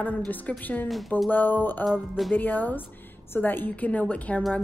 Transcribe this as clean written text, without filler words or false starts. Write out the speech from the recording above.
In the description below of the videos so that you can know what camera I'm